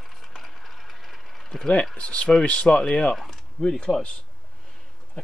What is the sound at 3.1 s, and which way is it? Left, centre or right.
Speech, centre.